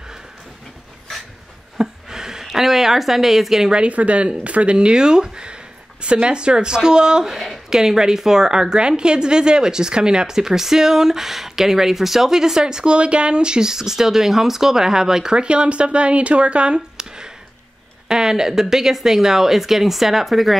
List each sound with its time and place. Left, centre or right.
1.8 s speech: centre
3.8 s speech: right; by 20.5 s centre